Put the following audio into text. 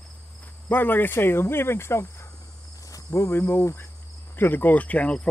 But like I say, the weaving stuff will be moved to the Ghost Channel.